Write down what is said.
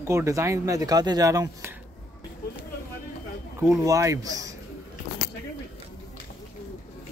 को डिज़ाइन मैं दिखाते जा रहा हूँ। Cool vibes.